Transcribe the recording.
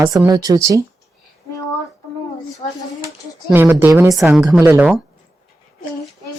విశ్వాసమును చూచి మీ ఓర్పును విశ్వాసమును చూచి మేము దేవుని సంఘములలో. మేము.